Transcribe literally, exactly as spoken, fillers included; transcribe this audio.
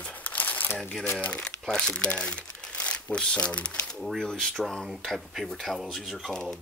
And get a plastic bag with some really strong type of paper towels. These are called